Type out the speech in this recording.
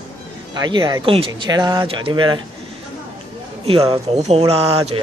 嗱，呢個係工程車啦，仲有啲咩咧？呢個寶鋪啦，仲有。